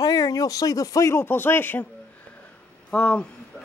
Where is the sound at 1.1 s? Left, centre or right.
Left.